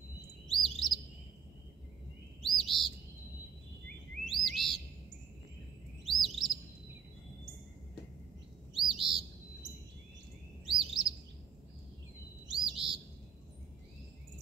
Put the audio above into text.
(no speech)